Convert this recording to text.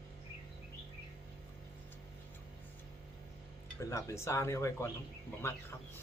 เป๋นลาบเป๋นซ่านี่เอาไว้ก่อนครับ บ่มักครับ